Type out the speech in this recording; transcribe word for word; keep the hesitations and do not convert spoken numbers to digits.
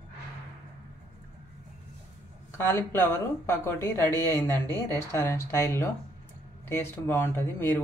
Cauliflower pakodi ready అయిందండి restaurant స్టైల్లో. Taste బాగుంటుంది. మీరు.